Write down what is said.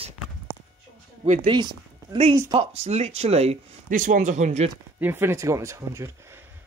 With these tops, literally, this one's 100, the Infinity Gauntlet's 100.